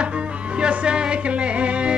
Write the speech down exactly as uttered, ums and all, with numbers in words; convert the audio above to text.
ποιος έκλαιγε.